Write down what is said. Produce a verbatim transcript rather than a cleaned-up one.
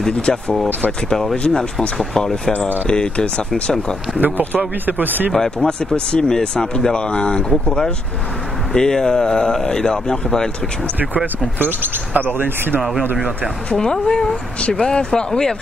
Délicat, faut, faut être hyper original, je pense, pour pouvoir le faire euh, et que ça fonctionne, quoi. Donc pour toi, oui, c'est possible? Ouais, pour moi c'est possible, mais ça implique d'avoir un gros courage et, euh, et d'avoir bien préparé le truc, je pense. Du coup, est-ce qu'on peut aborder une fille dans la rue en deux mille vingt et un? Pour moi, ouais, hein. Je sais pas, enfin, oui, après.